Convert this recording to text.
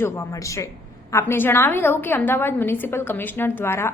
જોવા મળશે. આપને જણાવી દઉં કે અમદાવાદ મ્યુનિસિપલ કમિશનર દ્વારા.